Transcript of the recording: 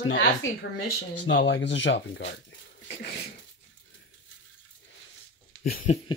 I'm asking permission. It's not like it's a shopping cart.